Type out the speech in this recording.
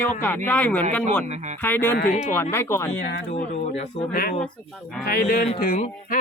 โอกาสได้เหมือนกันหมด ใครเดินถึงก่อนได้ก่อน นี่นะดูดูเดี๋ยวซูมให้ดู ใครเดินถึง